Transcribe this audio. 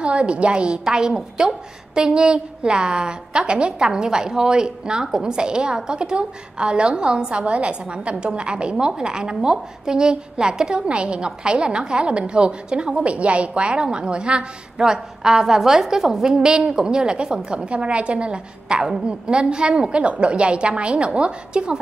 Hơi bị dày tay một chút. Tuy nhiên là có cảm giác cầm như vậy thôi, nó cũng sẽ có kích thước lớn hơn so với lại sản phẩm tầm trung là A71 hay là A51. Tuy nhiên là kích thước này thì Ngọc thấy là nó khá là bình thường chứ nó không có bị dày quá đâu mọi người ha. Rồi và với cái phần viên pin cũng như là cái phần cụm camera cho nên là tạo nên thêm một cái độ dày cho máy nữa chứ không.